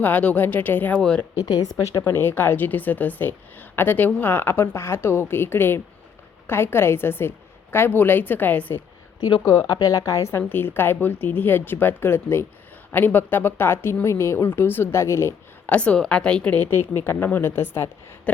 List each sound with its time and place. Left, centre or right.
0.0 s speech: left
1.4 s speech: left
2.0 s a woman's voice: left
9.4 s a woman's voice: left
9.6 s speech: left
10.0 s a woman's voice: left
10.3 s a woman's voice: left
15.6 s a woman's voice: left
16.6 s a woman's voice: left